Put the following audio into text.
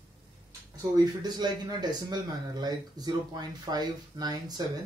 So if it is like in a decimal manner, like 0.597.